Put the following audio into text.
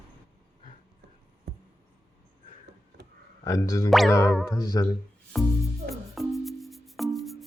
안 주는구나 하고 다시 자네.